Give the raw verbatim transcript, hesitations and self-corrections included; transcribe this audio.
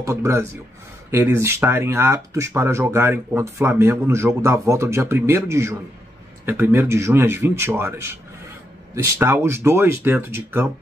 Do Brasil. Eles estarem aptos para jogarem contra o Flamengo no jogo da volta do dia primeiro de junho. É primeiro de junho às vinte horas. Está os dois dentro de campo.